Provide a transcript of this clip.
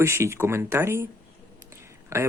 Пишіть коментарі. А я